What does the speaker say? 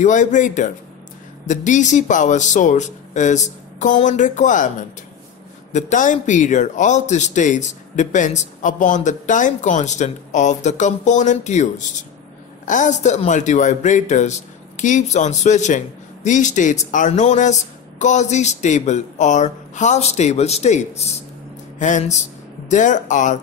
Multivibrator. The DC power source is common requirement. The time period of the states depends upon the time constant of the component used. As the multivibrators keeps on switching, these states are known as quasi-stable or half-stable states. Hence, there are